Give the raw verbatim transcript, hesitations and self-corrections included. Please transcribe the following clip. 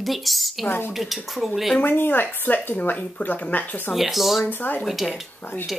This in Right. order to crawl in. And when you like slept in them, like you put like a mattress on Yes, the floor inside? Okay, We did. Right. We did.